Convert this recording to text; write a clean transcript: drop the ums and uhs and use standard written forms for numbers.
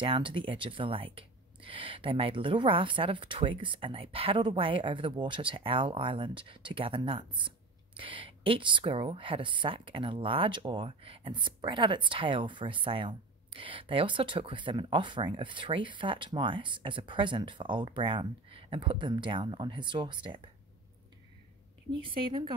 Down to the edge of the lake. They made little rafts out of twigs and they paddled away over the water to Owl Island to gather nuts. Each squirrel had a sack and a large oar and spread out its tail for a sail. They also took with them an offering of 3 fat mice as a present for Old Brown and put them down on his doorstep. Can you see them going?